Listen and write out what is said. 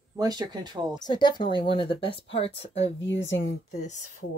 Moisture control. So definitely one of the best parts of using this for